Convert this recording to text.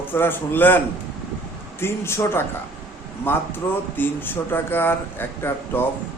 আপনারা শুনলেন, 300 টাকা, মাত্র 300 টাকার একটা টব।